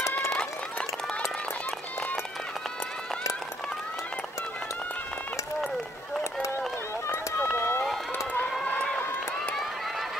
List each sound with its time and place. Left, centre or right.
0.3 s run: centre
7.5 s run: left
8.3 s run: left